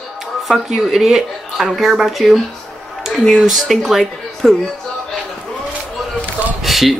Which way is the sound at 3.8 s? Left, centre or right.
Centre.